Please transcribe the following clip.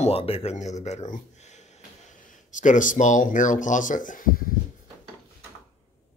Somewhat bigger than the other bedroom. It's got a small, narrow closet.